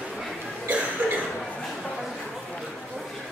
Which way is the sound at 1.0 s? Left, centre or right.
Right.